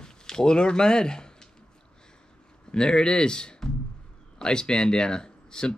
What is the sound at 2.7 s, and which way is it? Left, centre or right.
Speech, left.